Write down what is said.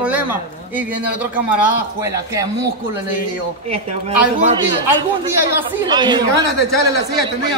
Problema. Y viene el otro camarada, juela, qué músculo, le digo. Algún día yo así le digo. Ganas de echarle la silla tenía.